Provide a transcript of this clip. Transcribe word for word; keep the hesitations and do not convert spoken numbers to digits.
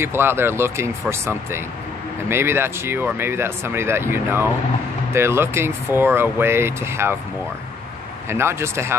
People out there looking for something. And maybe that's you, or maybe that's somebody that you know. They're looking for a way to have more. And not just to have